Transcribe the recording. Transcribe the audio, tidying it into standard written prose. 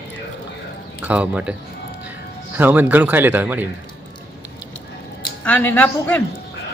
ખાવા માટે. અમે ઘણું ખાઈ લેતા હોય મળી. આને ના પૂકે ને.